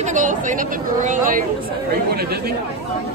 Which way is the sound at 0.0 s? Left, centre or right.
Right.